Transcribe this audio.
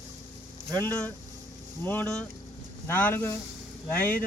2, 3, 4, 5.